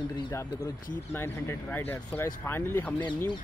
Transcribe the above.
आप देख रहे हो Jeet 900 rider. So guys finally हमने न्यू